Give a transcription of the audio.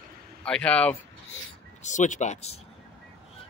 I have switchbacks.